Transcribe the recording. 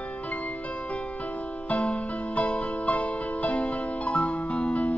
(no speech)